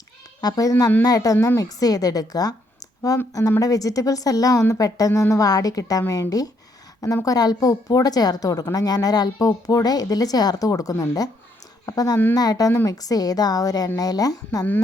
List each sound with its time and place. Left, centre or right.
0.4 s a woman's voice: left